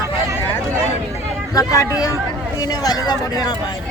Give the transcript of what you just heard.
തക്കാട്ടിയും ഇതിന് വലുത പൊടിയണ പായൽ.